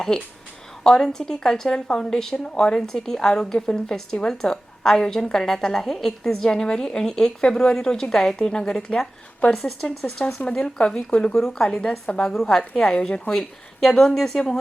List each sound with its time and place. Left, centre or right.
0.1 s a woman's voice: centre
11.3 s a woman's voice: centre